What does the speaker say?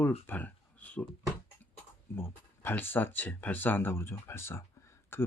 뭐 발사체, 발사한다고 그러죠. 발사. 그